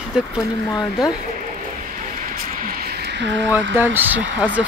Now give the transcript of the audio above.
Я так понимаю, да? Вот, дальше Азов.